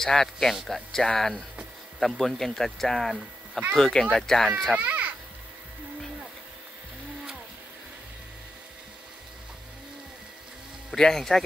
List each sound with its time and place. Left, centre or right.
0.1 s speech: centre
4.7 s a sound: right
11.0 s speech: centre